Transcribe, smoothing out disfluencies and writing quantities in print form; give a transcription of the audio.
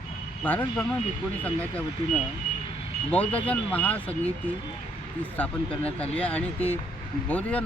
भारत भ्रमण भिक्खुणी संघाच्या वतीनं बौद्धजन महासंगीती ही स्थापन करण्यात आली आहे आणि ते बौद्धजन.